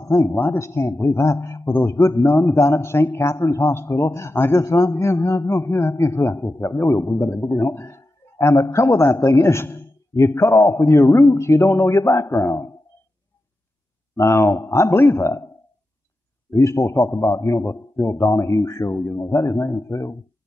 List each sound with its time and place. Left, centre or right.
0.0 s a man's voice: left
14.1 s a man's voice: left
16.5 s a man's voice: left